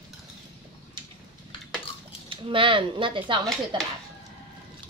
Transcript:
ມາແຕ່ເຊົ້າມາຊື້ຕະຫຼາດ.